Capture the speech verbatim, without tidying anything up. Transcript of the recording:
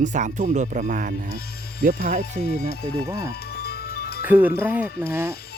สามทุ่มโดยประมาณนะฮะเดี๋ยวพา FC นะไปดูว่า คืนแรกนะฮะ